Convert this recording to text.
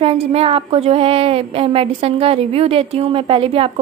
Friends, मैं आपको जो है मेडिसिन का रिव्यू देती हूँ। मैं पहले भी आपको